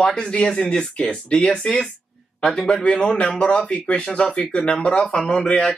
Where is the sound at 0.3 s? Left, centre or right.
Left.